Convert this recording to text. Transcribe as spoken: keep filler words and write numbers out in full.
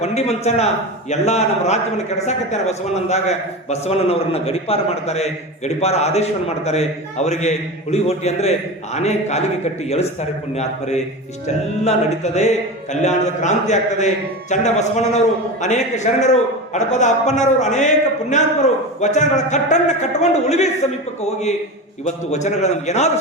ಕೊಂಡಿ ಮಂಚಣ್ಣ ಎಲ್ಲ ನಮ್ಮ ರಾಜ್ಯವನ್ನು ಕೆಡಸಾಕತ್ತಾರ ಬಸವಣ್ಣ ಅಂದಾಗ ಬಸವಣ್ಣನವರನ್ನ ಗಡಿಪಾರ ಮಾಡ್ತಾರೆ, ಗಡಿಪಾರ ಆದೇಶವನ್ನು ಮಾಡ್ತಾರೆ. ಅವರಿಗೆ ಹುಳಿ ಹೊಟ್ಟಿ ಅಂದ್ರೆ ಆನೆ ಕಾಲಿಗೆ ಕಟ್ಟಿ ಎಳಿಸ್ತಾರೆ ಪುಣ್ಯಾತ್ಮರೇ. ಇಷ್ಟೆಲ್ಲ ನಡೀತದೆ, ಕಲ್ಯಾಣದ ಕ್ರಾಂತಿ ಆಗ್ತದೆ. ಚಂಡ ಬಸವಣ್ಣನವರು, ಅನೇಕ ಶರಣರು, ಹಡಪದ ಅಪ್ಪಣ್ಣರು, ಅನೇಕ ಪುಣ್ಯಾತ್ಮರು ವಚನಗಳ ಕಟ್ಟನ್ನ ಕಟ್ಟಿಕೊಂಡು ಉಳಿವೆ ಸಮೀಪಕ್ಕೆ ಹೋಗಿ ಇವತ್ತು ವಚನಗಳ ನಮ್ಗೆ ಏನಾದ್ರು.